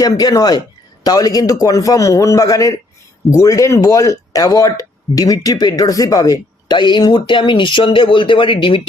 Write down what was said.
Champion হয় তাহলে কিন্তু কনফার্ম মোহনবাগানের golden ball award Dimitri পেড্রোসই পাবে। তাই এই মুহূর্তে আমি নিঃসন্দেহে বলতে পারি ডিমিট্রি।